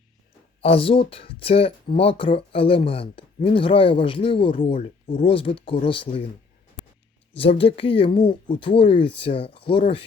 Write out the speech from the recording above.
Азот – це макроелемент. Він грає важливу роль у розвитку рослин. Завдяки йому утворюється хлорофіл.